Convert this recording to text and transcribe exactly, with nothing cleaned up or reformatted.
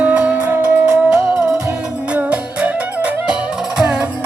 Dünya.